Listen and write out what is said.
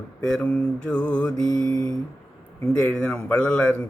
பெரும் ஜோதி. இந்த எழுதினம் வள்ளலாரின்.